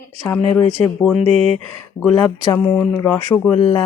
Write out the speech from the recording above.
সামনে রয়েছে বোঁদে, গোলাপ জামুন, রসগোল্লা।